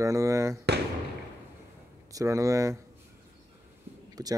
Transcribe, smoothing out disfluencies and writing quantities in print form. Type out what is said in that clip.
94 94।